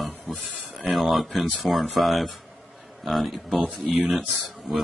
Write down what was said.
With analog pins 4 and 5 on both units.